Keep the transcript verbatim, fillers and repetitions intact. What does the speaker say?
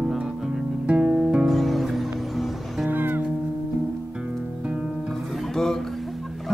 No, no, no, you're good. The book.